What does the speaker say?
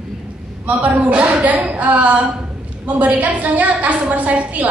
Mempermudah dan memberikan istilahnya customer safety.